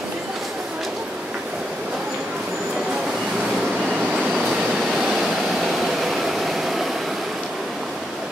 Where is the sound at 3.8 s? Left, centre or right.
Centre.